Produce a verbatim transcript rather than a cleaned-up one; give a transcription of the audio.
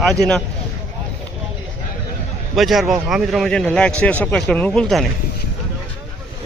આજના બજાર ભાવ. હા મિત્રો, જેને like, share, subscribe કરવાનું ભૂલતા નહીં.